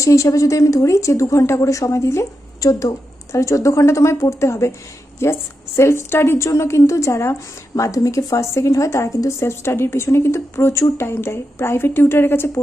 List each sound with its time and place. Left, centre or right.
0.0 s a woman's voice: left